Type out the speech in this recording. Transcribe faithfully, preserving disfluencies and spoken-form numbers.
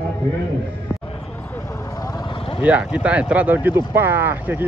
E aqui tá a entrada aqui do parque, aqui.